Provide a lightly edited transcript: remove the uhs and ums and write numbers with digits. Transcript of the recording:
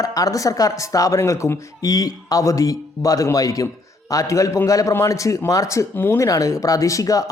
അർദ്ധ സർക്കാർ സ്ഥാപനങ്ങൾക്കും ഈ അവധി ബാധകമായിരിക്കും. ആറ്റുകാൽ പൊങ്കാല പ്രമാണിച്ച് മാർച്ച് 3-നാണ് പ്രാദേശിക